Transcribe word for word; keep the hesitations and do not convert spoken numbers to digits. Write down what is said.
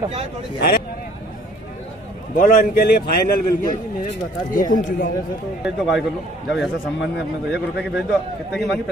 अरे बोलो इनके लिए फाइनल बिल्कुल। जो तुम चिल्लाओ। भेज दो गाय को लो, जब ऐसा संबंध है अपने तो एक रुपए की भेज दो। कितने की मांगी?